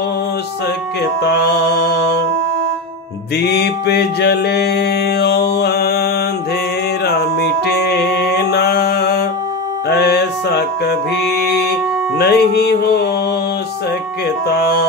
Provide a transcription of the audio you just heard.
सकता। दीप जले और अंधेरा मिटे ना, ऐसा कभी नहीं हो सकता।